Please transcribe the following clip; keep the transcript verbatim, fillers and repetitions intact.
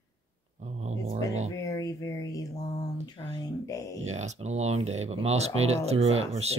Oh, how It's been a horrible. very, very long, trying day. Yeah, it's been a long day, but Mouse made it through it. We're